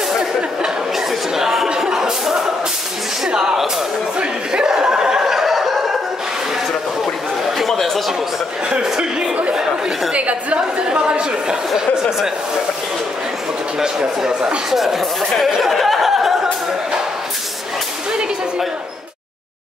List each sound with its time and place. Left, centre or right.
0.9 s a sound: centre
1.8 s chuckle: centre
3.3 s music: right
4.2 s chuckle: centre
7.4 s chatter: centre
7.7 s a sound: centre
8.8 s a sound: centre
10.1 s chatter: right
13.7 s speech: centre